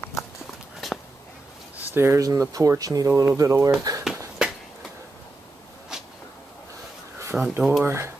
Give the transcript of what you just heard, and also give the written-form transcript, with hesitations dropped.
Stairs and the porch need a little bit of work. Front door.